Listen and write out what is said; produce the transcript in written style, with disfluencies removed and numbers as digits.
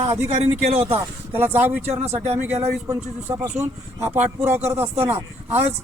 अधिकाऱ्यांनी केला होता, त्याला जाब विचारण्यासाठी आम्ही गेल्या 20-25 दिवसापासून हा पाठपुरावा करत असताना आज.